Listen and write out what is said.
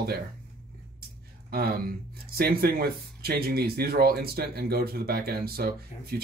There. Same thing with changing these. These are all instant and go to the back end. So if you